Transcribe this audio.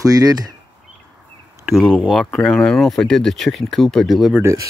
Completed. Do a little walk around. I don't know if I did the chicken coop. I delivered it.